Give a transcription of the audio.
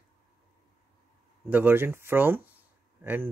The version from and